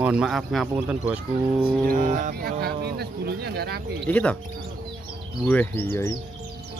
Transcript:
Mohon maaf, ngapunten, bosku. Agak minus, bulunya nggak rapi. Iki toh? Wah, iya iki.